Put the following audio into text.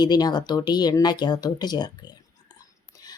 ഇതിനകത്തോട്ട്, ഈ എണ്ണയ്ക്കകത്തോട്ട് ചേർക്കുകയാണ്.